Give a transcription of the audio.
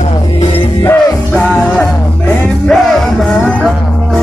Kalau memang mau.